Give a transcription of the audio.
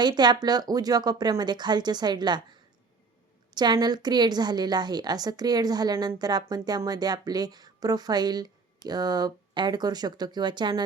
इथे आपलं उजव्या कोपऱ्यामध्ये खालच्या साईडला चॅनल क्रिएट झालेलं आहे. असं क्रिएट झाल्यानंतर आपण त्यामध्ये आपले प्रोफाईल ॲड करू शकतो किंवा चॅनल.